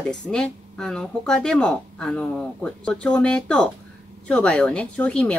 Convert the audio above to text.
ですね、他でも、町名と商売をね、商品名。